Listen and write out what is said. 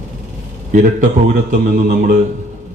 ഇരട്ട പൗരത്വം എന്ന് നമ്മൾ